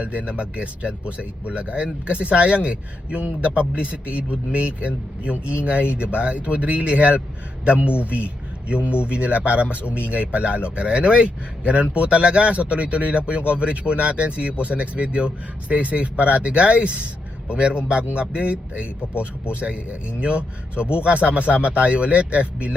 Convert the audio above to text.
Din na mag-guest dyan po sa Eat Bulaga. And kasi sayang eh, yung the publicity it would make and yung ingay, 'di ba? It would really help the movie, yung movie nila para mas umingay pa lalo. Pero anyway, ganun po talaga. So tuloy-tuloy lang po yung coverage po natin. See you po sa next video. Stay safe parati, guys. Pag meron pong bagong update, ay ipopost ko po sa inyo. So bukas sama-sama tayo ulit, FB.